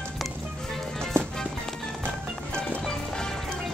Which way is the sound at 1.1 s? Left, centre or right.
Right.